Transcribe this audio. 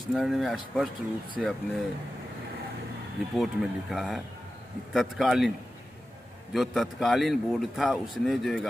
Commissioner ने स्पष्ट रूप से अपने रिपोर्ट में लिखा है कि तत्कालीन बोर्ड था उसने जो एक।